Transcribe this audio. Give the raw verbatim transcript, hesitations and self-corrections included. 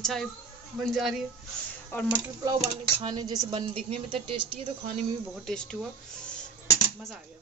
चाय बन जा रही है। और मटर पुलाव बन खाने जैसे बन दिखने में तो टेस्टी है, तो खाने में भी बहुत टेस्टी हुआ, मज़ा आ गया।